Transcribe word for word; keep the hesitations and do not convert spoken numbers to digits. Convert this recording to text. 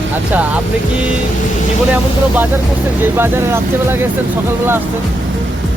আচ্ছা, আপনি কি জীবনে এমন কোনো বাজার করছেন যে বাজারে রাত্রেবেলা গেছেন, সকালবেলা আসছেন?